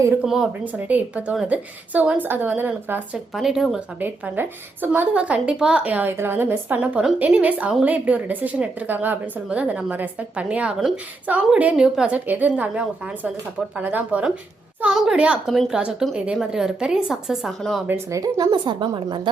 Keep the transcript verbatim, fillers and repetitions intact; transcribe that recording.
இருக்குமோ அப்படின்னு சொல்லிட்டு இப்போ தோணுது. ஸோ ஒன்ஸ் அதை வந்து நான் கிராஸ் செக் பண்ணிவிட்டு உங்களுக்கு அப்டேட் பண்ணுறேன். ஸோ மதுவை கண்டிப்பாக இதில் வந்து மிஸ் பண்ண போகிறோம். எனிவேஸ், அவங்களே இப்படி ஒரு டெசிஷன் எடுத்திருக்காங்க அப்படின்னு சொல்லும்போது அதை நம்ம ரெஸ்பெக்ட் பண்ணியே ஆகணும். ஸோ அவங்களுடைய நியூ ப்ராஜெக்ட் எது இருந்தாலுமே அவங்க ஃபேன்ஸ் வந்து சப்போர்ட் பண்ண தான் போகிறோம். ஸோ அவங்களுடைய அப்கமிங் ப்ராஜெக்ட்டும் இதே மாதிரி ஒரு பெரிய சக்ஸஸ் ஆகணும் அப்படின்னு சொல்லிட்டு நம்ம சார்பாக மனமார்ந்த.